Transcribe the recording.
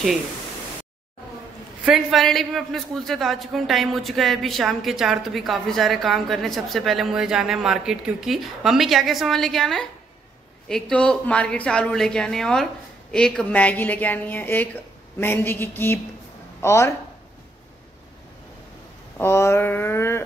6। Friends finally मैं अपने school से तो आ चुका हूँ। टाइम हो चुका है अभी शाम के 4, तो भी काफ़ी सारे काम करने। सबसे पहले मुझे जाना है मार्केट, क्योंकि मम्मी क्या क्या सामान लेके आना है। एक तो मार्केट से आलू लेके आने हैं और एक मैगी लेके आनी है, एक मेहंदी की कीप और।